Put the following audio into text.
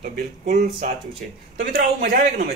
તો બિલકુલ સાચું છે. તો મિત્રો, આવું મજા આવે કે ન મજા?